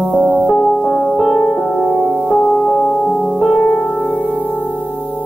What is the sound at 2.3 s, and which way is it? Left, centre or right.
Music, centre.